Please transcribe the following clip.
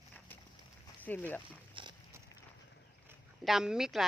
สีเหลือง ดำมิกหลาย